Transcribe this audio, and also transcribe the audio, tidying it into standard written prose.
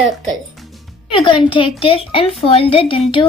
Circle. We're going to take this and fold it into